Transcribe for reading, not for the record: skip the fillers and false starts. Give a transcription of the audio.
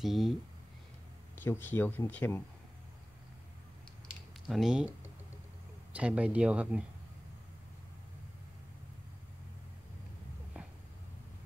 สี เขียวๆเข้มๆ อันนี้ ใช้ใบเดียวครับนี่